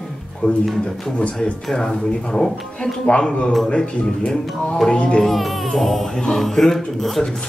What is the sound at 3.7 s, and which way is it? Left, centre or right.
Speech, left.